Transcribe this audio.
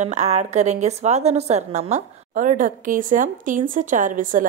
हम ऐड करेंगे स्वाद अनुसार नमक और ढक के इसे हम 3 से 4 विसल।